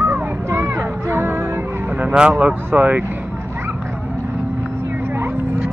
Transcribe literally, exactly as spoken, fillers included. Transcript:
Dun, dun, dun. And then that looks like